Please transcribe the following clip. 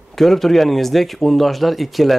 Ko'rib turganingizdek, undoshlar.